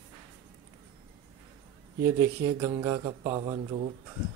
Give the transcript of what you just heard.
ये देखिए गंगा का पावन रूप।